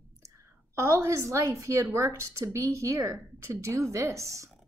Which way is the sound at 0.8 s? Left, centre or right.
Right.